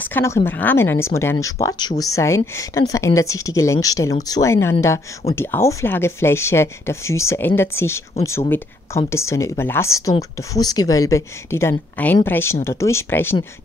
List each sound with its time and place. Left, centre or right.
0.0 s speech: centre